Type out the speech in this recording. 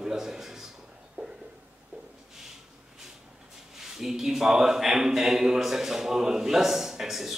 Plus x square, e की power m tan inverse x upon 1 plus x।